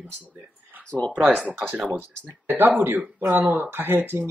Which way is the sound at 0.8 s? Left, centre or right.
Left.